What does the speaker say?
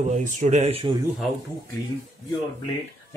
Guys, today I show you how to clean your blade.